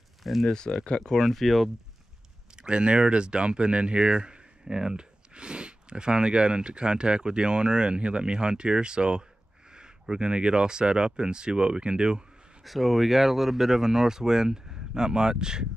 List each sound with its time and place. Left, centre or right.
0.2 s speech: centre
0.8 s speech: centre
1.2 s speech: centre
2.5 s speech: right
12.6 s speech: centre